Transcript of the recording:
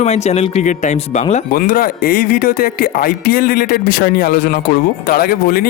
My channel Cricket Times Bangla. বন্ধুরা, এই ভিডিওতে একটি আইপিএল রিলেটেড বিষয় নিয়ে আলোচনা করব। তার আগে বলিনি,